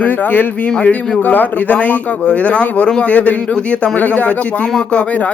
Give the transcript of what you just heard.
கேள்வியும் எழுப்பியுள்ளார். இதனால் வரும் தேர்தலில் புதிய தமிழகம் கட்சி திமுக.